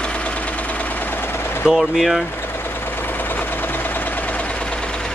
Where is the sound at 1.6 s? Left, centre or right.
Centre.